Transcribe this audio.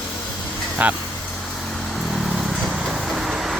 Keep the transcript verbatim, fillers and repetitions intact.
ครับ